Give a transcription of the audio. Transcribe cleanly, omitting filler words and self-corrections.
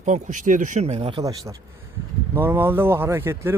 Yapan kuş diye düşünmeyin arkadaşlar. Normalde o hareketleri